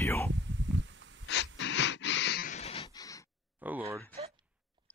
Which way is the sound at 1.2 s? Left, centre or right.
Left.